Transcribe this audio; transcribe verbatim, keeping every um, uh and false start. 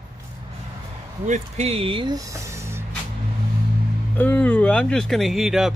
With peas. Ooh, I'm just gonna heat up.